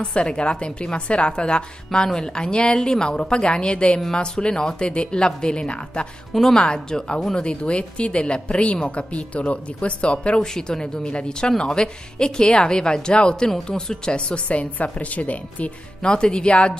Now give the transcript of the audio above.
Regalata in prima serata da Manuel Agnelli, Mauro Pagani ed Emma sulle note de L'Avvelenata, un omaggio a uno dei duetti del primo capitolo di quest'opera uscito nel 2019 e che aveva già ottenuto un successo senza precedenti. Note di viaggio.